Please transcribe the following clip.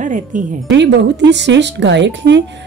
रहती हैं। वे बहुत ही श्रेष्ठ गायक हैं।